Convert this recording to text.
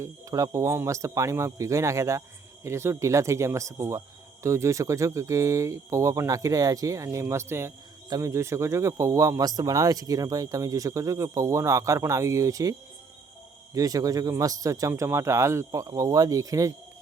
થોડા પૌવામાં મસ્ત પાણીમાં ભીગાઈ નાખ્યા હતા, એટલે શું ઢીલા થઈ જાય મસ્ત પૌવા. તો જોઈ શકો છો કે પૌવા પણ નાખી રહ્યા છીએ અને મસ્ત તમે જોઈ શકો છો કે પૌવા મસ્ત બનાવે છે કિરણભાઈ. તમે જોઈ શકો છો કે પૌવાનો આકાર પણ આવી ગયો છે. જોઈ શકો છો કે મસ્ત ચમચમાટ હાલ પૌવા દેખીને જ.